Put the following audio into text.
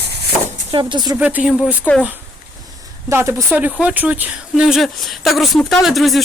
Треба буде зробити їм обов'язково дати, бо солі хочуть. Вони вже так розсмоктали, друзі.